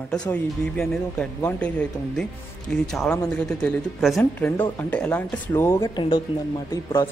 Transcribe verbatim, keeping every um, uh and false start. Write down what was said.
So ఈ VB అనేది ఒక అడ్వాంటేజ్ అయితే ఉంది. ఇది చాలా మందికి అయితే తెలియదు. ప్రజెంట్ ట్రెండ్ అంటే ఎలా అంటే స్లోగా ట్రెండ్ అవుతుంది అనమాట ఈ ప్రాసెస్.